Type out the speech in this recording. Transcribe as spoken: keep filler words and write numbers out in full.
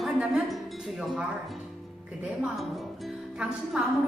한다면 to your heart, 그대 마음으로, 당신 마음으로.